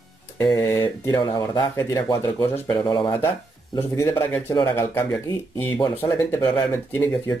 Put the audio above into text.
Tira un abordaje, tira cuatro cosas, pero no lo mata. Lo suficiente para que el Xelor haga el cambio aquí. Y bueno, sale 20, pero realmente tiene 18.